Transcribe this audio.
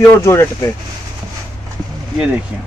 Pure georgette पे, ये देखिए।